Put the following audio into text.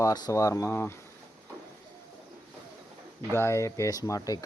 સવાર સવારમાં ગાય ભેંસ માટે.